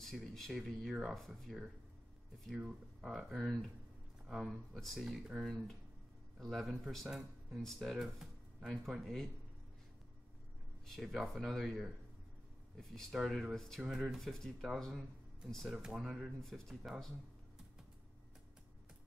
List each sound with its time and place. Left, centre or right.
0.0 s speech: centre
10.9 s speech: centre